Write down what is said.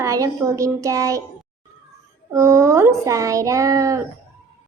வாழப்போகின்றாய். Om Sairam.